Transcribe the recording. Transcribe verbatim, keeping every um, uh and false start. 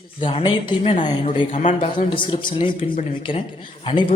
இது அனைத்தையுமே நான் என்னுடைய கமெண்ட் பாக்ஸும் டிஸ்கிரிப்ஷன்லையும் பின் பண்ணி வைக்கிறேன். அனைவரும்.